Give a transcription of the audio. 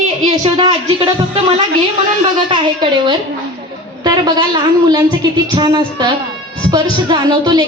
यशोदा आजीकडे फक्त मला घे म्हणून बघत आहे कडेवर. तर बघा, लहान मुलांचं किती छान असतं, स्पर्श जाणवतो.